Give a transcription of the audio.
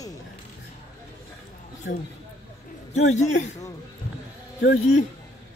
Joji. Joji.